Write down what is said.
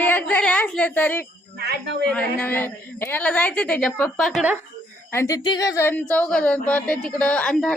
एक जरी असले तरी याला जायचं त्याच्या पप्पाकडं आणि ते तिघ जण चौघ जण ते तिकडं अंधार.